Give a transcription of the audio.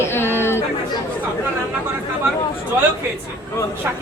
আপনার রান্না করা খাবার জয়ও খেয়েছে।